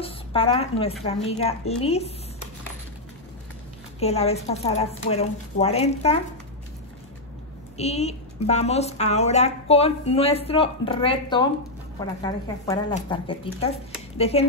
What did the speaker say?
Para nuestra amiga Liz, que la vez pasada fueron 40. Y vamos ahora con nuestro reto. Por acá dejé afuera las tarjetitas. Déjenme.